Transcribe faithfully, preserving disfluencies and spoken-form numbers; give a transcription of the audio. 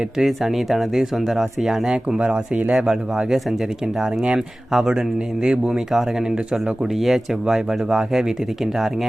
பெற்று சனி தனது சொந்த ராசியான கும்பராசியில வலுவாக சஞ்சரிக்கின்றாருங்க. அவருடன் இணைந்து பூமிகாரகன் என்று சொல்லக்கூடிய செவ்வாய் வலுவாக வீட்டிருக்கின்றாருங்க.